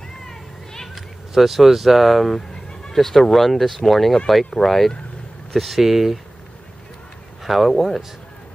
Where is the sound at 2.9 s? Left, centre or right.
Centre.